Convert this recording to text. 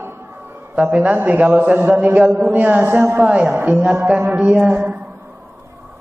Tapi nanti kalau saya sudah meninggal dunia, siapa yang ingatkan dia?